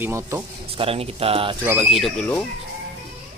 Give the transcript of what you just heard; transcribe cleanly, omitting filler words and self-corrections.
Moto. Sekarang ini kita coba bagi hidup dulu.